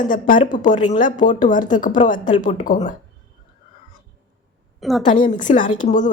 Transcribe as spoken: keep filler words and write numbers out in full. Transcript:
அந்த பருப்பு போடுறீங்களா, போட்டு வறுத்ததுக்கப்புறம் வத்தல் போட்டுக்கோங்க. நான் தனியாக மிக்சியில் அரைக்கும்போது.